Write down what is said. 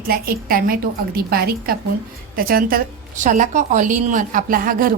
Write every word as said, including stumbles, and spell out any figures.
एक टॅमॅटो अगदी बारीक कापून, त्याच्यानंतर शलाका all in one आपला हा घर.